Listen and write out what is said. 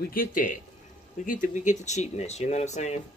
We get that. We get the cheapness, you know what I'm saying?